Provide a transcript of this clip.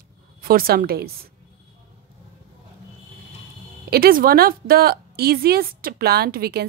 for some days. It is one of the easiest plant we can